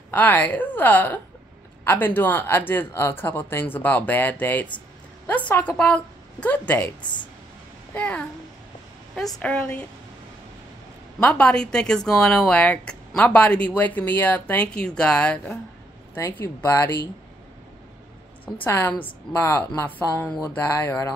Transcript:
All right, so I did a couple things about bad dates. Let's talk about good dates. Yeah, it's early. My body think it's going to work. My body be waking me up. Thank you, God. Thank you, body. Sometimes my phone will die or I don't